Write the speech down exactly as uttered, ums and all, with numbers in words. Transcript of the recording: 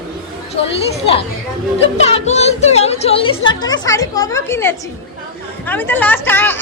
চল্লিশ লাখ? তুই পাগল তুই! আমি চল্লিশ লাখ টাকা শাড়ি কবে কিনেছি? আমি তো লাস্ট।